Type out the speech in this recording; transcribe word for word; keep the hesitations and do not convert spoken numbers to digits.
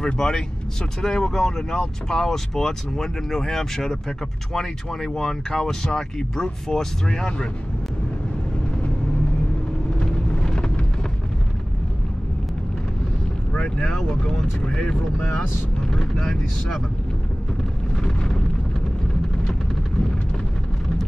Everybody. So today we're going to Nult's Power Sports in Windham, New Hampshire to pick up a twenty twenty-one Kawasaki Brute Force three hundred. Right now we're going through Haverhill, Mass on Route ninety-seven.